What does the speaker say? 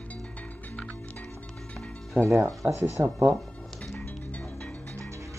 Ça a l'air assez sympa.